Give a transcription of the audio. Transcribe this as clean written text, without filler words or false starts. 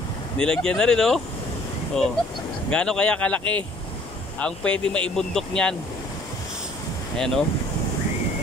Nilagyan na rin, oh. Oh. Gaano kaya kalaki ang pwede maibundok niyan? Ayan, oh.